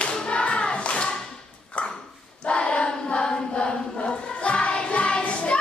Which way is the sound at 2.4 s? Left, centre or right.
Left.